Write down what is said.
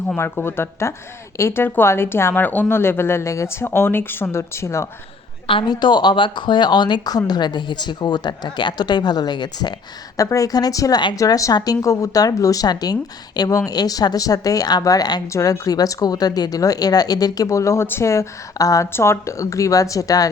Homer কবুতরটা। এটার quality আমার অন্য লেভেলের লেগেছে, অনেক সুন্দর ছিল। আমি তো অবাক হয়ে অনেকক্ষণ ধরে দেখেছি কবুতরটাকে, এতটাই ভালো লেগেছে। তারপরে এখানে ছিল একজোড়া শার্টিং কবুতর, ব্লু শার্টিং, এবং এর সাথে সাথেই আবার একজোড়া গ্রিবাজ কবুতর দিয়ে দিল। এদেরকে বললো হচ্ছে চট গ্রিবাজ যেটা।